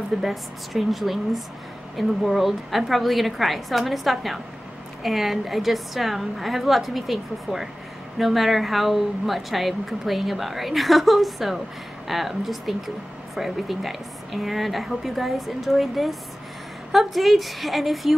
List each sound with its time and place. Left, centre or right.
0.2 s speech: centre